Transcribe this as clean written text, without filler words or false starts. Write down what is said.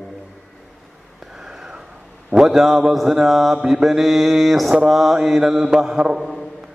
വജാവസ്നാ ബിബനീ ഇസ്രായീലൽ ബഹർ.